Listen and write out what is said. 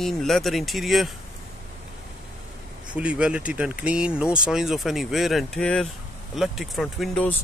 Leather interior, fully valeted and clean, no signs of any wear and tear. Electric front windows.